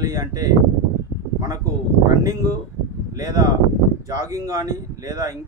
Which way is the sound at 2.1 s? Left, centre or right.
Right.